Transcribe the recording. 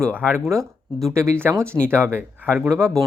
হাড় গুঁড়ো 2 টেবিল চামচ নিতে হবে, হাড় গুঁড়ো বা বোন।